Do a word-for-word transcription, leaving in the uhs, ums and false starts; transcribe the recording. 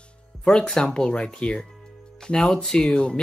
For example, right here. Now to